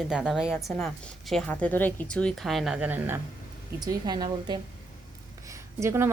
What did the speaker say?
দাদাভাই আছে না, সে হাতে ধরে কিছুই খায় না, জানেন না, কিছুই খায় না বলতে যে কোনো।